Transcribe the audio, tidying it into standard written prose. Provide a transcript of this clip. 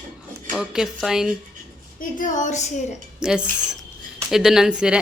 Okay, fine. ಇದು ಅವ್ರ ಸೀರೆ. ಎಸ್, ಇದು ನನ್ನ ಸೀರೆ.